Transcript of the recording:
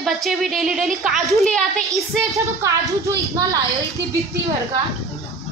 बच्चे भी daily daily काजू ले आते हैं, इससे अच्छा तो काजू जो इतना लाए हो, इतनी बित्ती भर का।